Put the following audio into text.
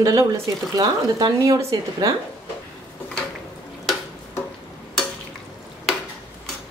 சுண்டலை உள்ளே சேர்த்துக்கலாம். அந்த தண்ணியோடு சேர்த்துக்கிறேன்.